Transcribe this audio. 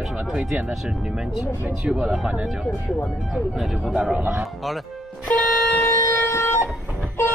什么推荐，但是你们没去过的话，那就不打扰了。好嘞。